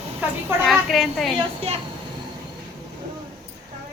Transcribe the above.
ಯಾಕ್ರೆ ಅಂತ ಹೇಳಿ.